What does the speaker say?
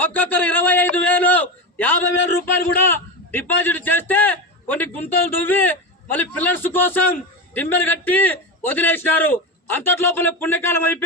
ఒక్కొక్కరు 25,000 50,000 రూపాయలు కూడా డిపాజిట్ చేస్తే కొన్ని గుంతలు దువ్వి మళ్ళీ పిల్లర్స్ కోసం దిమ్మెలు కట్టి వదిలేసినారు. అంతట్లోపల పుణ్యకాలం అయిపోయింది.